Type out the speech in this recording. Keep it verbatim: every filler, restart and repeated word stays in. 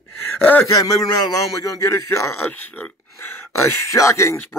Okay, moving right along, we're gonna get a, sho- a, a shocking spread.